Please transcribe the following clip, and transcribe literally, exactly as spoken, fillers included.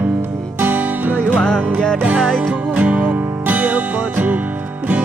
ปล่อยวางอย่าได้ทุกข์เดียวก็สุข